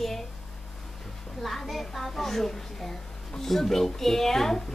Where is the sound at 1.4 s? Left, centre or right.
Centre.